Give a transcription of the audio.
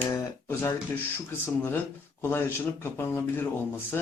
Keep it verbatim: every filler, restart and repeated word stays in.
Özellikle şu kısımların kolay açılıp kapanılabilir olması.